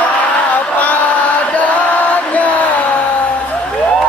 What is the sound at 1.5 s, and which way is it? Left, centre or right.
Chant, left.